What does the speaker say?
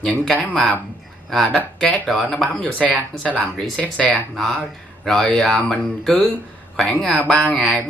Những cái mà đất cát rồi nó bám vô xe, nó sẽ làm rỉ sét xe nó. Rồi mình cứ khoảng 3 ngày.